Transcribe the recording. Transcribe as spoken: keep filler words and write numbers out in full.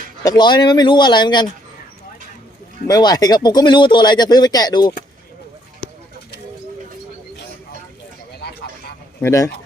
สักร้อยเนี่ยไม่รู้ว่าอะไรเหมือนกัน ไม่ไหวครับผมก็ไม่รู้ว่าตัวอะไรจะซื้อไปแกะดู ไม่ได้